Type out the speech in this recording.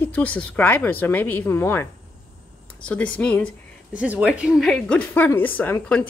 Subscribers, or maybe even more. So this means this is working very good for me, so I'm continuing.